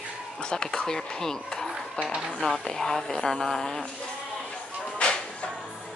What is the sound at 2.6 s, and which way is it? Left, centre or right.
Speech, centre.